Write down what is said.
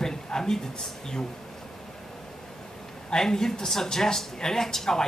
Amidst you. I am here to suggest heretical.